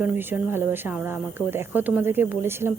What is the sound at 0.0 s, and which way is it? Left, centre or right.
Speech, centre.